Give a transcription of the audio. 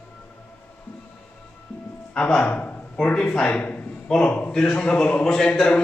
আবার 45, বলো দুইটা সংখ্যা বলো, অবশ্যই এক দ্বারা।